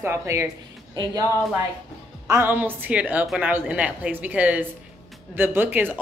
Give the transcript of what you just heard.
Player. And y'all, like, I almost teared up when I was in that place because the book is